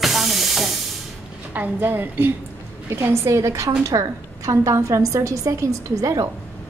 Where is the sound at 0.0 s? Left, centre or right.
Centre.